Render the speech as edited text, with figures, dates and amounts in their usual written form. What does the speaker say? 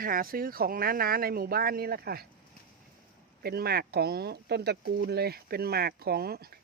หาซื้อของน้าๆในหมู่บ้านนี่แหละค่ะ เป็นหมากของต้นตระกูลเลย เป็นหมากของ